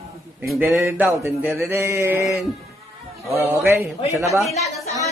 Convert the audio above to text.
Tindiririn daw, tindiririn. Okay, isa na ba?